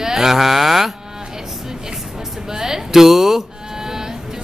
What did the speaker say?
As soon as possible. To. To.